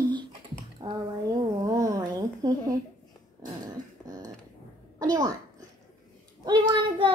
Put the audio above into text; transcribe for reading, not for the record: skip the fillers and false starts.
Oh, what do you want? What do you want? What do you want to go?